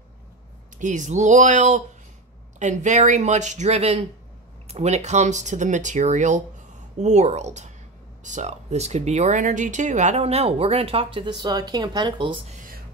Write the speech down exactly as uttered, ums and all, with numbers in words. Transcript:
He's loyal and very much driven when it comes to the material world. So this could be your energy too. I don't know. We're gonna talk to this uh, King of Pentacles.